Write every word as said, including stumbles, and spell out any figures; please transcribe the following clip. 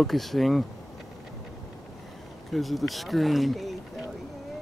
Focusing because of the screen.